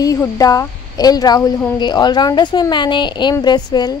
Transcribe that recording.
Hooda, L Rahul होंगे। Allrounders में मैंने एम ब्रेसवेल,